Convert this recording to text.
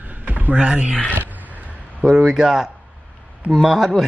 We're out of here. What do we got? Mod.